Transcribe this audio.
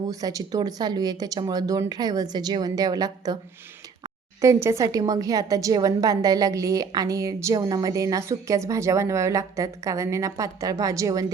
ऊसाची तोड चालू आहे, त्याच्यामुळं दोन ड्रायव्हरचं जेवण द्यावं लागतं त्यांच्यासाठी. मग हे आता जेवण बांधायला लागली आणि जेवणामध्ये ना सुक्याच भाज्या बनवाव्या लागतात, कारण ना पातळ जेवण.